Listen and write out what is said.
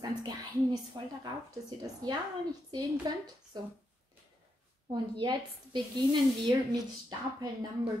Ganz geheimnisvoll darauf, dass ihr das ja nicht sehen könnt. So. Und jetzt beginnen wir mit Stapel Number